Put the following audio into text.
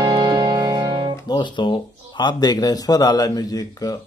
दोस्तों, आप देख रहे हैं स्वरालय म्यूजिक।